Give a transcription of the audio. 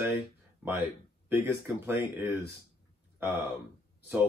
My biggest complaint is so